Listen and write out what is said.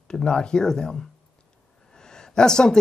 did not hear them. That's something.